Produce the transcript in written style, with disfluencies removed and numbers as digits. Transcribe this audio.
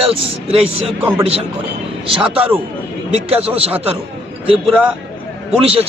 Race competition করে, সাঁতারু, বিখ্যাত সাঁতারু, ত্রিপুরা পুলিশের।